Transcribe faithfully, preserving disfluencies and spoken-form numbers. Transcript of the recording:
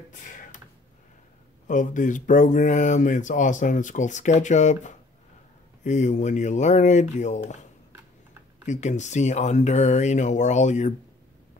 Of this program. It's awesome. It's called SketchUp. You, when you learn it, you'll you can see under, you know, where all your